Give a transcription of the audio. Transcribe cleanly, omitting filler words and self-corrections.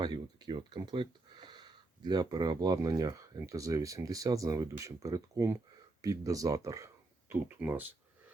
Отакий от комплект для переобладнання МТЗ-80 з наведучим передком під дозатор. Тут у нас